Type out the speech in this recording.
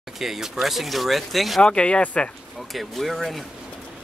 Okay, you're pressing the red thing? Okay, yes. Okay, we're in.